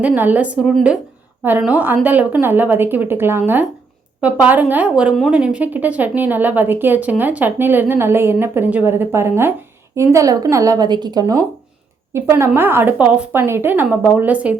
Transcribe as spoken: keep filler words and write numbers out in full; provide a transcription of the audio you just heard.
நல்லா சுருண்டு வரணும். அந்த அளவுக்கு நல்லா வதக்கி விட்டுக்கலாங்க. இப்போ பாருங்கள், ஒரு மூணு நிமிஷம் கிட்ட சட்னி நல்லா வதக்கியாச்சுங்க. சட்னிலேருந்து நல்லா எண்ணெய் பிரிஞ்சு வருது பாருங்கள். இந்த அளவுக்கு நல்லா வதக்கிக்கணும். இப்போ நம்ம அடுப்பை ஆஃப் பண்ணிவிட்டு நம்ம பவுலில் சேர்த்து.